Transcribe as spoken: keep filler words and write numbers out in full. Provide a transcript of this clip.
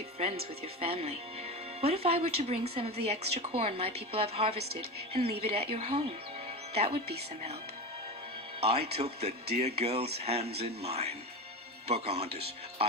Friends with your family. What if I were to bring some of the extra corn my people have harvested and leave it at your home? That would be some help. I took the dear girl's hands in mine. Pocahontas, I.